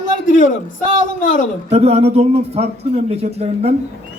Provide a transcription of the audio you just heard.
Diliyorum. Sağ olun, var olun. Tabii Anadolu'nun farklı memleketlerinden.